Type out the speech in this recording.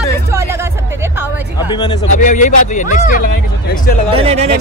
Stall लगा सकते थे पाव भाजी का। अभी मैंने सब अभी यही बात हुई है, नेक्स्ट ईयर लगाएंगे सोचेंगे। नेक्स्ट ईयर लगा। नहीं।